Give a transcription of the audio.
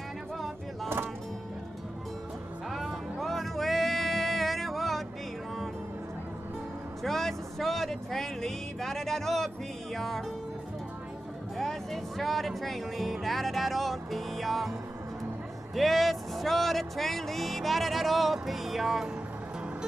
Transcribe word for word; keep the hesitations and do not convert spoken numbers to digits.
And it won't be long. I'm going away and it won't be long. Just as sure the train leave out of that old P R. Just as sure the train leave out of that old P R. Just as sure the train leave out of that old P R.